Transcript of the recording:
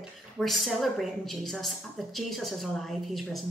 We're celebrating Jesus, that Jesus is alive, he's risen.